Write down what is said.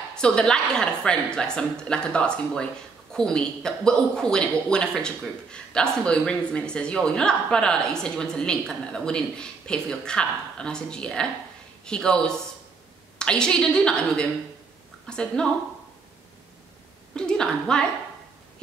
So the lightly had a friend, like a dark-skinned boy, call me. We're all cool in it, we're all in a friendship group. Dark-skinned boy rings me and he says, yo, you know that brother that you said you went to link and that wouldn't pay for your cab? And I said, yeah. He goes, are you sure you didn't do nothing with him? I said, no. We didn't do nothing. Why?